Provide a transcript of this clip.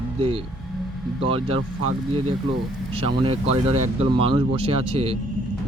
দরজার ফাঁক দিয়ে দেখলো সামনের করিডোরে একদল মানুষ বসে আছে।